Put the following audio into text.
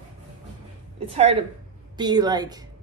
It's hard to be like